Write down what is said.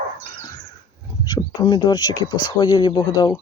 Щоб помідорчики посходили, Бог дав.